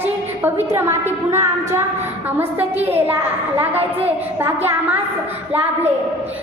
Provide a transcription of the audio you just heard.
पवित्र माती पुन्हा आमच्या मस्तकी लागायचे भाग्य आम्हास लाभले.